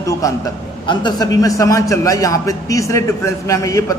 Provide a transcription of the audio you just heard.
दो का अंतर, अंतर सभी में समान चल रहा है। यहाँ पे तीसरे डिफरेंस में हमें ये पता।